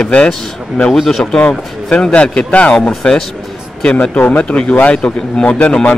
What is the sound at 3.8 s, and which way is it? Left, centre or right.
Speech, left.